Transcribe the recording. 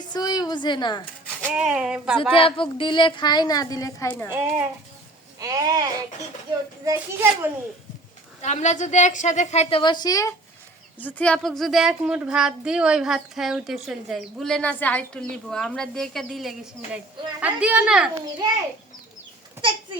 কিছুই বুঝে না। বাবা। জুথি আপুক দিলে খাই, না দিলে খাই না। কি করবো নি? আমরা যদি একসাথে খাইতে বসি, জুথি আপুক যদি এক মুঠ ভাত দিই, ওই ভাত খায় উঠে চলে যাই, বলে না যে আরেকটু লিবো। আমরা দেখে দিলে গেছি যাই, আর দিও না। রে। দেখছি।